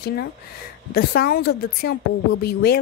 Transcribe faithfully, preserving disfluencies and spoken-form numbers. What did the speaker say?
You know, the songs of the temple will be well.